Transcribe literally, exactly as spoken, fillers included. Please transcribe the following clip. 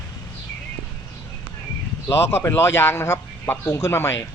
ล้อก็เป็นล้อยางนะครับ ปรับปรุงขึ้นมาใหม่